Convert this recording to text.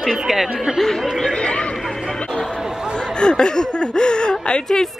Too scared. I'm too